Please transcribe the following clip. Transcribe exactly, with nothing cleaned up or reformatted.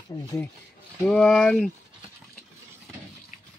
Chuan.